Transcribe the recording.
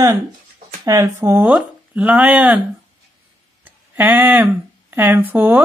L for lion. M, M for